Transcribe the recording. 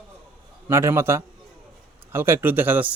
নাটের মাথা হালকা একটু দেখা যাচ্ছে।